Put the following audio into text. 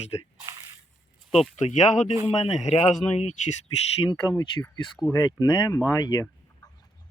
Тобто ягоди в мене грязної, чи з піщинками, чи в піску геть немає.